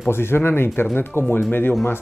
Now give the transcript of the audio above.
Posicionan a Internet como el medio más